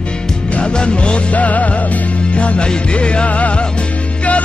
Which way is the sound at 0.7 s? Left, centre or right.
Left.